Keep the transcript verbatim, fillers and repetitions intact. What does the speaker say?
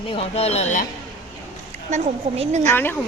นี่ของเธอเลยแล้ว มันขมๆนิดนึงอ่ะ เอานี่ของ